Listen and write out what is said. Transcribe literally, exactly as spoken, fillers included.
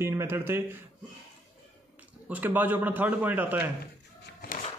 तीन मेथड थे। उसके बाद जो अपना थर्ड पॉइंट आता है।